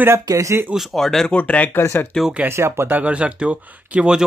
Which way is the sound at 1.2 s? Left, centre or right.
Left.